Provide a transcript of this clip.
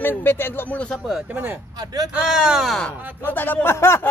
BTN Teluk Mulus apa? Macam mana? Ada. Ah, kau tak dapat.